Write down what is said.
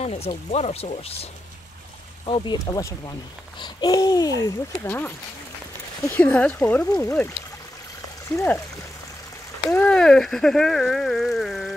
And it's a water source, albeit a littered one. Hey, look at that. Look at that, that's horrible, look. See that?